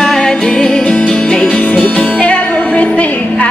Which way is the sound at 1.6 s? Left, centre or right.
Left.